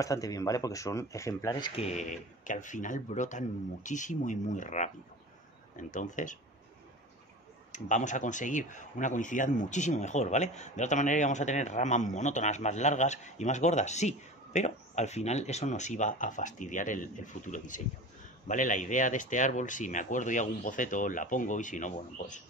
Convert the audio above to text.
Bastante bien, ¿vale? Porque son ejemplares que al final brotan muchísimo y muy rápido. Entonces, vamos a conseguir una conicidad muchísimo mejor, ¿vale? De otra manera íbamos a tener ramas monótonas, más largas y más gordas, sí, pero al final eso nos iba a fastidiar el futuro diseño, ¿vale? La idea de este árbol, si me acuerdo y hago un boceto, la pongo, y si no, bueno, pues.